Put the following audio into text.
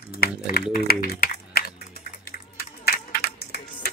Hallelujah.